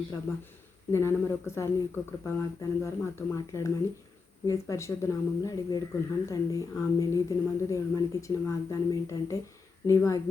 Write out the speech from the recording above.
ప్రభా, దినాన మరొకసారి నీ యొక్క కృపా వాగ్దానం ద్వారా మాతో మాట్లాడమని యేసు పరిశుద్ధ నామంలో అడిగి వేడుకుంటున్నాం తండ్రి, ఆమేన్. ఈ దినమందు దేవుడు మనకిచ్చిన వాగ్దానం ఏంటంటే, నీవు అగ్ని.